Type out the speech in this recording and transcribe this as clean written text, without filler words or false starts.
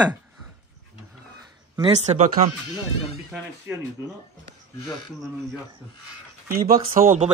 Neyse bakalım. Dün akşam bir tanesi yanıyordu onu. Düzelttim ben onu yaktım. İyi bak, sağ ol baba.